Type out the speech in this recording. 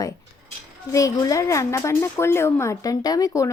regular রান্নাবান্না করলেও মাটনটা আমি কোনো